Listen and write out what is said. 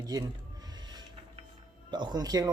เย็น แล้วเอาเครื่องเคียงลง